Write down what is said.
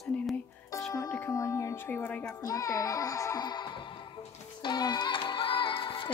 Sunday night. I just wanted to come on here and show you what I got from the ferry last night. So,